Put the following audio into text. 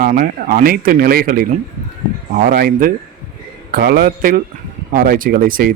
அனைத்து நிலைகளிலும் ஆராய்ந்து களத்தில் ஆராய்ச்சிகளை செய்து.